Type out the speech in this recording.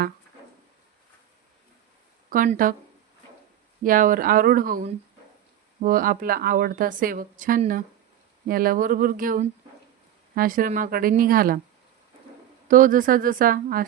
कंटक यावर आरूढ होऊन व आपला आवडता सेवक छन्न याला बरोबर घेऊन आश्रमाकडे निघाला. तो जसा जसा.